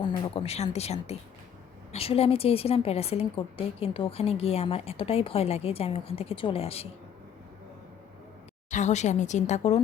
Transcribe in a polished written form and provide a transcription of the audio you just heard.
অন্যরকম শান্তি শান্তি। আসলে আমি চেয়েছিলাম প্যারাসেলিং করতে, কিন্তু ওখানে গিয়ে আমার এতটাই ভয় লাগে যে আমি ওখান থেকে চলে আসি। সাহসে আমি চিন্তা করুন।